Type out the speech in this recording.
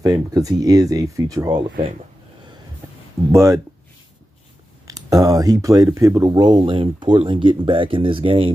Famer, because he is a future Hall of Famer. But he played a pivotal role in Portland getting back in this game.